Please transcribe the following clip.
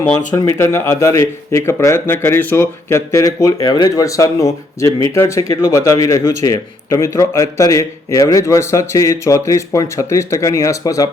Monsoon મીટરના આધારે એક પ્રયત્ન કરીશું કે અત્યારે કુલ એવરેજ વરસાદનું જે મીટર છે કેટલું બતાવી રહ્યું છે. તો મિત્રો, અત્યારે એવરેજ વરસાદ છે એ 34.36%ની આસપાસ.